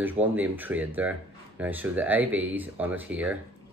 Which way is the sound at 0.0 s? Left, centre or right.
Centre.